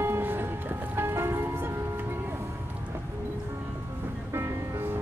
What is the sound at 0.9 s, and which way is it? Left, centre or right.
Church bell, right.